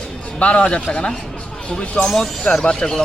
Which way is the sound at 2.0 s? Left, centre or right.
Left.